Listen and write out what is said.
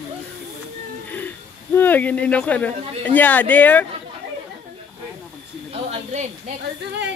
Ah, ginino ka na. Anya, there. Oh, Aldrin, next.